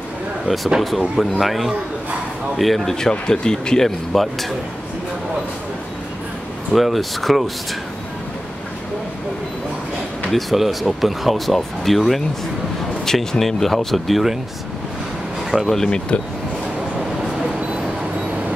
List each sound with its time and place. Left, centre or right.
0.7 s speech: centre
6.7 s speech: centre
10.3 s speech: centre
15.5 s speech: centre